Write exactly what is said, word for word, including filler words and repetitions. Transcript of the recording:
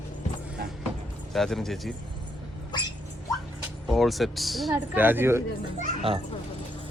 രാജനും ചേച്ചി all set. Rajeev ആ.